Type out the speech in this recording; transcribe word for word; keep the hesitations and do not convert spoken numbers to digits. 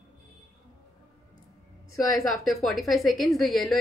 So as after forty-five seconds, the yellow